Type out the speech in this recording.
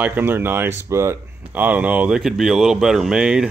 Like them, they're nice, but I don't know. They could be a little better made.